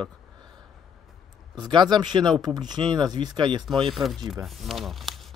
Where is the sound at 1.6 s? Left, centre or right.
Centre.